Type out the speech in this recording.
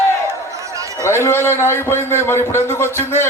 Railway line ఆగిపోయింది, మరి ఇప్పుడు ఎందుకు వచ్చింది?